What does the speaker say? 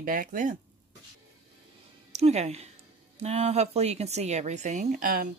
Back then. Okay, now hopefully you can see everything.